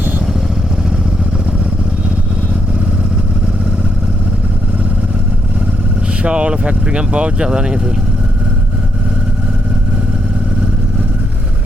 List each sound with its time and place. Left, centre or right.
6.2 s speech: right